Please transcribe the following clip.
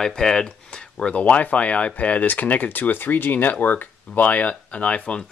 iPad, where the Wi-Fi iPad is connected to a 3G network via an iPhone